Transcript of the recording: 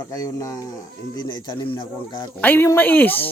Kayo na hindi na itanim na kuwang kako. Ay, yung mais.